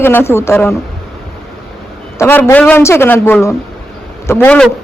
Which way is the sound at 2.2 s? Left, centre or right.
Centre.